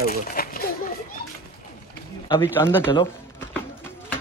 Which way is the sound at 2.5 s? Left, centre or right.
Centre.